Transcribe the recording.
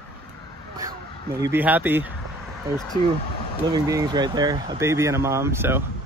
May you be happy. There's two living beings right there, a baby and a mom, so.